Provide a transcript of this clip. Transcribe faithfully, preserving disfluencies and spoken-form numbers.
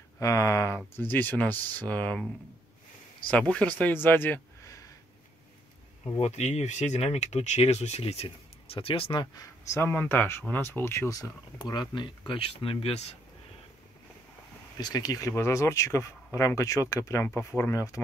А, здесь у нас э, сабвуфер стоит сзади. Вот, и все динамики тут через усилитель. Соответственно, сам монтаж у нас получился аккуратный, качественный, без, без каких-либо зазорчиков. Рамка четкая, прям по форме автомобиля.